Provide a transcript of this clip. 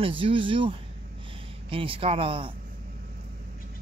Isuzu, and he's got a